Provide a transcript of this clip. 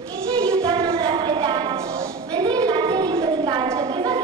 Che ci aiutano a raffreddarci, mentre il latte è ricco di calcio che fa